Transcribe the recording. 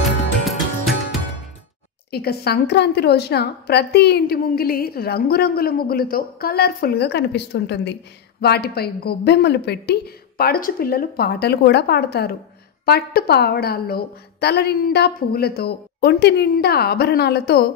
ఇక సంక్రాంతి రోజున ప్రతి ఇంటి ముంగిలి రంగురంగుల ముగ్గులతో కలర్ఫుల్గా కనిపిస్తుంటుంది. వాటిపై గొబ్బెమ్మలు పెట్టి పడుచు పిల్లలు పాటలు కూడా పాడతారు. పట్టు పావడాల్లో తల నిండా పూలతో, ఒంటి నిండా ఆభరణాలతో.